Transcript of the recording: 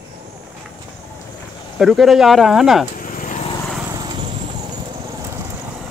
रुके रहिए, आ रहा है ना।